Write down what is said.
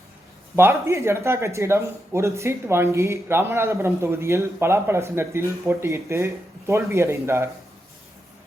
பாரதிய ஜனதா கட்சியிடம் ஒரு சீட் வாங்கி ராமநாதபுரம் தொகுதியில் பலாப்பழ சின்னத்தில் போட்டியிட்டு தோல்வியடைந்தார்.